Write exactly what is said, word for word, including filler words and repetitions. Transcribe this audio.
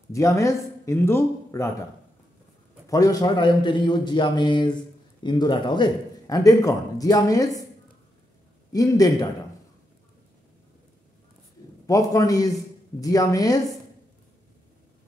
Zea mays indurata. For your short, I am telling you Zea mays indurata, okay? And dent corn, Zea mays indentata. Popcorn is Zea mays.